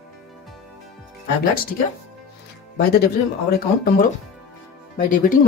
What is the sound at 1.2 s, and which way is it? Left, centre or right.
Speech, left.